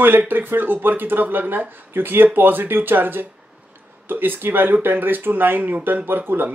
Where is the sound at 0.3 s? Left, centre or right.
Right.